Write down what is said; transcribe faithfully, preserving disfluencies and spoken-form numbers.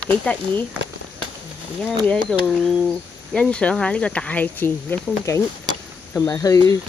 幾得意。而家要喺度欣賞下呢個大自然嘅風景，同埋去。